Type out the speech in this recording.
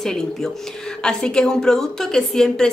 Se limpió. Así que es un producto que siempre,